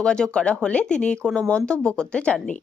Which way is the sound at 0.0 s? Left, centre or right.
Left.